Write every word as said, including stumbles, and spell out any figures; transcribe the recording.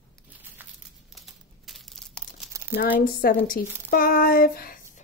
nine seventy-five.